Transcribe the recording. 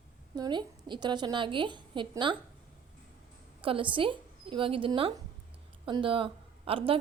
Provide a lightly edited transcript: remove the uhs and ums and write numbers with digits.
ನೋಡಿ, ಈ ಥರ ಚೆನ್ನಾಗಿ ಹಿಟ್ಟನ್ನ ಕಲಸಿ ಇವಾಗ ಇದನ್ನು ಒಂದು ಅರ್ಧ.